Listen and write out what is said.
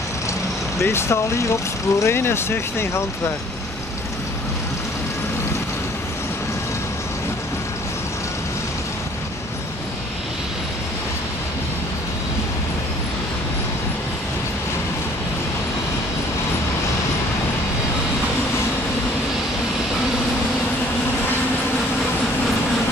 Meestal hier op spoor 1 is richting Antwerpen.